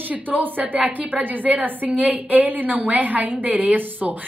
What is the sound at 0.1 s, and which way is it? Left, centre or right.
A woman's voice, right.